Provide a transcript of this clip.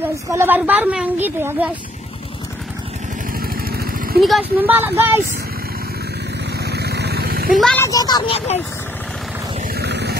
Guys, kalau baru-baru memang gitu ya guys. Ini guys, membalak guys. Membalak jetornya guys.